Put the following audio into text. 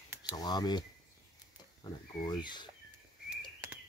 Salami, and it goes.